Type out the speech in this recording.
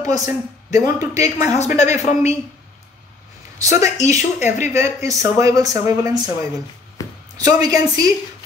Person. They want to take my husband away from me. So the issue everywhere is survival, survival and survival. So we can see